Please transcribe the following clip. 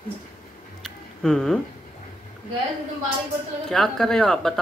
Gas एकदम बारीक बर्तन लगा। क्या कर रहे हो आप, बताओ।